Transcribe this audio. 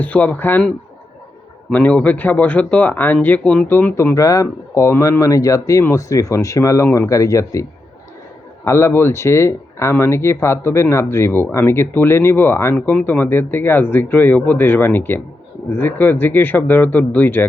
সোয়াব খান মানে উপেক্ষাবশত, আনজে কুন্তুম তোমরা, কওমান মানে জাতি, মুসরিফুন সীমা লঙ্ঘনকারী জাতি। আল্লাহ বলছে মানে কি ফাতবে নাদ্রিব, আমি কি তুলে নিব, আনকুম তোমাদের থেকে, আজ জিক্র এই উপদেশবাণীকে। জিকির শব্দের অর্থ দুইটা।